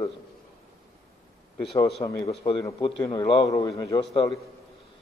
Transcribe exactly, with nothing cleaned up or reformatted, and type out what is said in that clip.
Pisao sam i gospodinu Putinu i Lavrovu između ostalih.